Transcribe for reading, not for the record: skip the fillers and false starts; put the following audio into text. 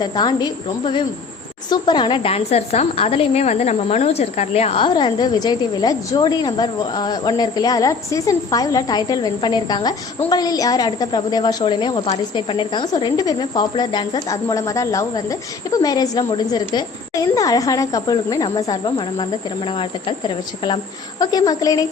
தாண்டி ரொம்பவே சூப்பரான டான்சர்ஸாம். அதுலேயுமே வந்து நம்ம மனோஜ் இருக்கார் இல்லையா, அவர் வந்து விஜய் டிவியில் ஜோடி நம்பர் 1 இருக்கு இல்லையா, அதில் சீசன் 5ல டைட்டில் வின் பண்ணியிருக்காங்க. உங்களில் யார் அடுத்த பிரபுதேவா ஷோலையுமே அவங்க பார்ட்டிசிபேட் பண்ணியிருக்காங்க. ஸோ ரெண்டு பேருமே பாப்புலர் டான்சர்ஸ். அது மூலமாக தான் லவ் வந்து இப்போ மேரேஜில் முடிஞ்சிருக்கு. இந்த அழகான கப்பலுக்குமே நம்ம சார்பாக மனமார்ந்த திருமண வாழ்த்துக்கள் தெரிவிச்சுக்கலாம். ஓகே மக்களே, நெக்ஸ்ட்.